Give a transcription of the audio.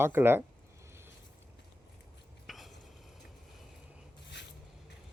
பார்க்கல.